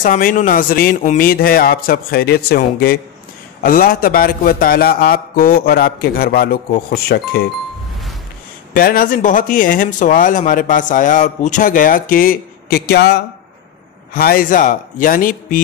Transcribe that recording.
सामीन नाज़रीन, उम्मीद है आप सब खैरियत से होंगे। अल्लाह तबारक व तआला आपको और आपके घर वालों को खुश रखे। प्यारे नाज़रीन, बहुत ही अहम सवाल हमारे पास आया और पूछा गया कि क्या हाइज़ा यानी